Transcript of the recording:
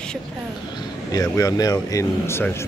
Yeah, we are now in Sainte.